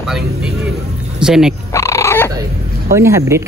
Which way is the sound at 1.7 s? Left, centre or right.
Centre.